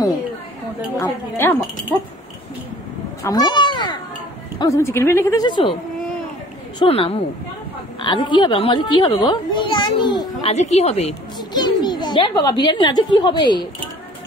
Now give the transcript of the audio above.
আম্মু, আম্মু, তুমি চিকেন বিরিয়ানি খেতে এসেছো? শোনো না আম্মু, আজ কি হবে আম্মু? আজ কি হবে গো? আজ কি হবে? দেখ বাবা, বিরিয়ানি আজ কি হবে?